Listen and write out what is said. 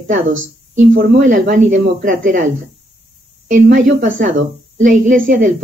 Afectados, informó el Albany Democrat Herald. En mayo pasado, la Iglesia del